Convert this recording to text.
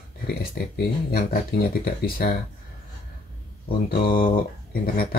Dari STB yang tadinya tidak bisa untuk internet.